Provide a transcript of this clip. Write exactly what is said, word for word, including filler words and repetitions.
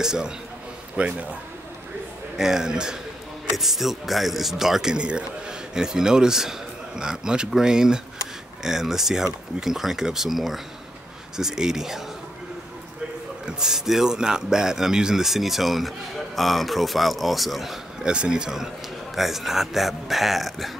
So right now, and it's still, guys, it's dark in here, and if you notice, not much grain. And let's see how we can crank it up some more. This is eighty. It's still not bad. And I'm using the Cinetone um, profile also, S Cinetone. Guys, not that bad.